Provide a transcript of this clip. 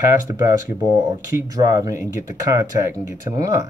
Pass the basketball or keep driving and get the contact and get to the line.